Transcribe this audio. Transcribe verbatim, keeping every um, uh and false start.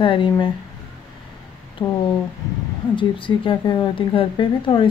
सहरी में, तो अजीब सी कैफियत होती। घर पे भी थोड़ी।